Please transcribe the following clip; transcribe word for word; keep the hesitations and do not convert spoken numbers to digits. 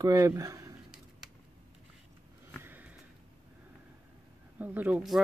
Grab a little